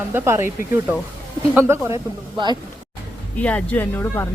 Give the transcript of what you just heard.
എന്താ പറയിപ്പിക്കൂ കേട്ടോ, എന്താ കുറേ തിന്നും. ബൈ. ഈ അജു എന്നോട് പറഞ്ഞു.